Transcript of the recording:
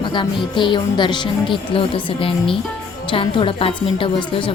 मग आम्ही इथे येऊन दर्शन घेतलं होतं सगळ्यांनी. छान थोडं 5 मिनटं बसलो.